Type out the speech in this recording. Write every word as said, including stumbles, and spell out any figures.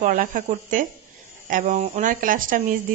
পড়ালেখা করতে এবং ওনার ক্লাসটা মিস।